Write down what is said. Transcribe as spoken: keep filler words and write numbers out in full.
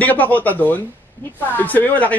Hindi ka pa kota doon? Di pa. Ibig sabihin wala kayong